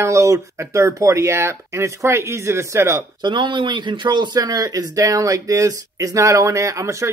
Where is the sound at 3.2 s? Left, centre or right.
Right.